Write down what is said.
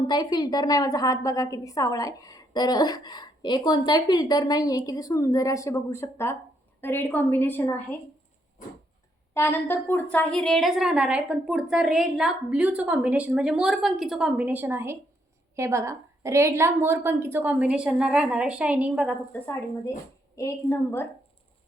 कोणताही फिल्टर नाही. माझा हात बघा किती सावळा आहे. तर हे कोणताही फिल्टर नाही आहे. किती सुंदर असे बघू शकता, रेड कॉम्बिनेशन आहे. त्यानंतर पुढचाही रेडच राहणार आहे, पण पुढचा रेडला ब्ल्यूचं कॉम्बिनेशन, म्हणजे मोरपंखीचं कॉम्बिनेशन आहे. हे बघा, रेडला मोरपंखीचं कॉम्बिनेशन राहणार आहे. शायनिंग बघा फक्त साडीमध्ये, एक नंबर.